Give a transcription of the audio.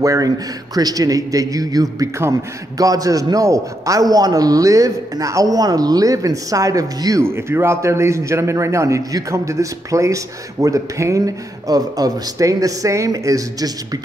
Wearing Christian that you've become. God says, no, I want to live, and I want to live inside of you. If you're out there, ladies and gentlemen, right now, and if you come to this place where the pain of staying the same is just